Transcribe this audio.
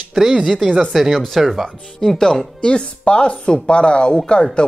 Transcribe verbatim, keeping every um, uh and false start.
Três itens a serem observados. Então, espaço para o cartão.